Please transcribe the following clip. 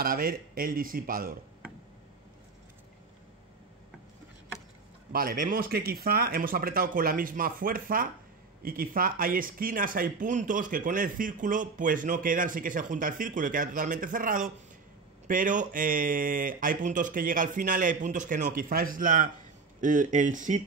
Para ver el disipador. Vale, vemos que quizá hemos apretado con la misma fuerza y quizá hay esquinas, hay puntos que con el círculo pues no quedan, sí que se junta el círculo y queda totalmente cerrado, pero hay puntos que llega al final y hay puntos que no. Quizá es el sitio.